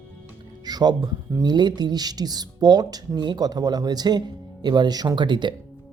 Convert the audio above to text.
সব মিলে 30টি স্পট নিয়ে কথা বলা হয়েছে এবারের সংখ্যাটিতে।